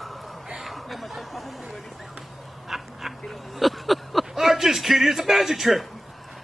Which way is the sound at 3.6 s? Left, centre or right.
Centre.